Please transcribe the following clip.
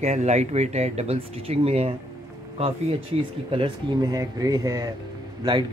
है, light weight है, double stitching में है, काफ़ी अच्छी इसकी कलर स्कीम है, ग्रे है, लाइट।